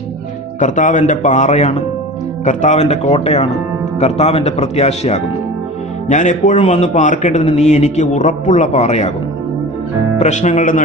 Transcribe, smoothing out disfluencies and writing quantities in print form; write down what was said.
കർത്താവെന്റെ പാറയാണ്, കർത്താവെന്റെ കോട്ടയാണ്, കർത്താവെന്റെ പ്രത്യാശയാകുന്നു. ഞാൻ എപ്പോഴും വന്ന് പാർക്കേണ്ടതിന് നീ എനിക്ക് ഉറപ്പുള്ള പാറയാകുന്നു. പ്രശ്നങ്ങളുടെ